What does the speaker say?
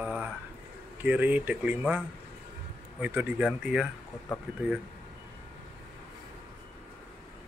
Kiri dek 5. Oh, itu diganti ya, kotak itu ya.